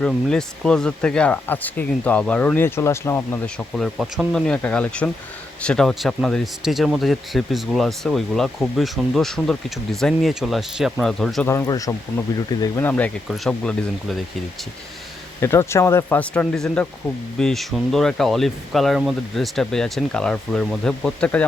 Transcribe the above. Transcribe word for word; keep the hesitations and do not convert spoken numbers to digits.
মিলিস closet থেকে। আর আজকে কিন্তু আবারও নিয়ে চলে আসলাম আপনাদের সকলের পছন্দনীয় একটা কালেকশন, সেটা হচ্ছে আপনাদের স্টিচের মধ্যে যে থ্রি পিসগুলো আছে ওইগুলো। খুবই সুন্দর সুন্দর কিছু ডিজাইন নিয়ে চলে আসছি, আপনারা ধৈর্য ধারণ করে সম্পূর্ণ ভিডিওটি দেখবেন। আমরা এক এক করে সবগুলো ডিজাইন খুলে দেখিয়ে দিচ্ছি। এটা হচ্ছে আমাদের ফার্স্ট ওয়ান ডিজাইনটা, খুবই সুন্দর একটা অলিভ কালারের মধ্যে ড্রেসটা পেয়ে যাচ্ছেন, কালারফুলের মধ্যে। প্রত্যেকটা।